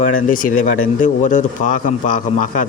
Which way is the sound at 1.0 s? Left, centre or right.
Left.